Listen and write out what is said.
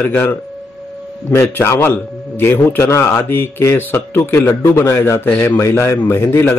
घर में चावल, गेहूं, चना आदि के सत्तू के लड्डू बनाए जाते हैं। महिलाएं मेहंदी लगा।